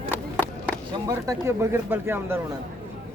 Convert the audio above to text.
100% भगीरथ भालके आमदार होणार.